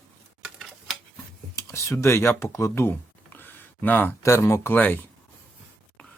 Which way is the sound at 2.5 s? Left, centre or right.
Left.